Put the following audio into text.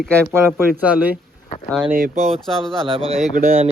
काय पळापळी चालू आहे आणि पाऊस चालू झालाय बघा इकडं. आणि.